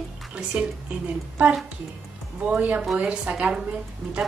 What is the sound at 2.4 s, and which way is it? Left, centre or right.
A woman's voice, right.